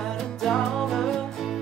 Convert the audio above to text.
A dollar.